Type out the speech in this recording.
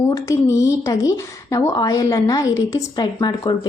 ಪೂರ್ತಿ ನೀಟಾಗಿ ನಾವು ಆಯಿಲನ್ನು ಈ ರೀತಿ ಸ್ಪ್ರೆಡ್ ಮಾಡ್ಕೊಳ್ಬೇಕು.